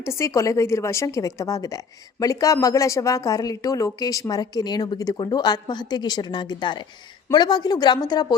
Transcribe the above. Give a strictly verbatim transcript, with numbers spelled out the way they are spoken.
ಕೊಲೆಗೈದಿರುವ ಶಂಕೆ ವ್ಯಕ್ತವಾಗಿದೆ. ಬಳಿಕ ಮಗಳ ಶವ ಕಾರಲ್ಲಿಟ್ಟು ಲೋಕೇಶ್ ಮರಕ್ಕೆ ನೇಣು ಬಿಗಿದುಕೊಂಡು ಆತ್ಮಹತ್ಯೆಗೆ ಶರಣಾಗಿದ್ದಾರೆ. ಮುಳಬಾಗಿಲು ಗ್ರಾಮಾಂತರ.